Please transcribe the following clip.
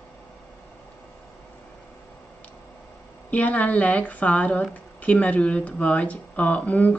Jelenleg fáradt, kimerült vagy a munka.